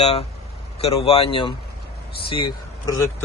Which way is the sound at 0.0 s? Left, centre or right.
Centre.